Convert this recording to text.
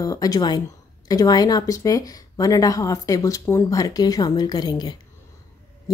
अजवाइन। अजवाइन आप इसमें 1.5 टेबलस्पून भर के शामिल करेंगे।